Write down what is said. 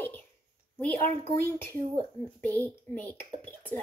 We are going to make a pizza.